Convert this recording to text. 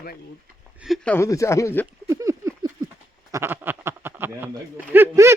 આ બધું ચાલુ છે. ધ્યાન રાખજો.